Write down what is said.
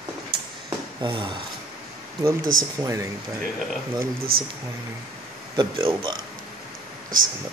A little disappointing, but a little disappointing. The build-up.